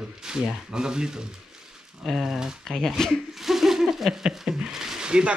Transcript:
Iya. Bangka Belitung. Kayaknya. Kita.